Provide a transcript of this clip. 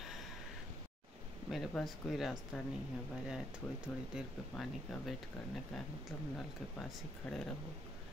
मेरे पास कोई रास्ता नहीं है बजाय थोड़ी थोड़ी देर पे पानी का वेट करने का, मतलब नल के पास ही खड़े रहो।